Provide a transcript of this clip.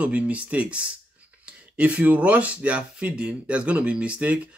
To be mistakes. If you rush their feeding, there's going to be mistake.